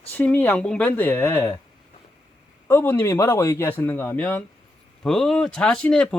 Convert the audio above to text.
취미 양봉밴드에 어부님이 뭐라고 얘기하셨는가 하면 자신의